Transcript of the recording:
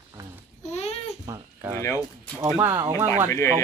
มาก็ แล้ว ออกมา มันบานไปเรื่อย